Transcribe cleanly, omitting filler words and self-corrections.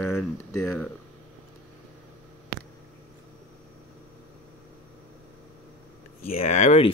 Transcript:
And yeah, I already.